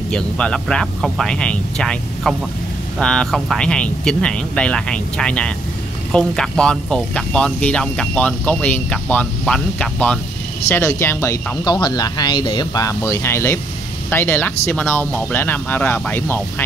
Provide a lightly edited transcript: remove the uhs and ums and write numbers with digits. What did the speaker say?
Dựng và lắp ráp, không phải hàng China, không phải hàng chính hãng, đây là hàng China. Khung carbon, phụ carbon, ghi đông carbon, cốt yên carbon, bánh carbon. Xe được trang bị tổng cấu hình là 2 đĩa và 12 clip. Tay Deluxe Shimano 105R71.